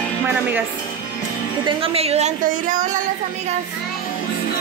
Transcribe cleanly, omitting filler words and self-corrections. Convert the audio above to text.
Bueno, amigas, aquí tengo a mi ayudante. Dile hola a las amigas.